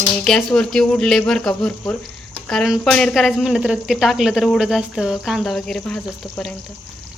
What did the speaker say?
आणि गॅसवरती उडले बरं का भरपूर, कारण पनीर करायचं म्हणलं तर ते टाकलं तर उडत असतं, कांदा वगैरे भाजत असतोपर्यंत.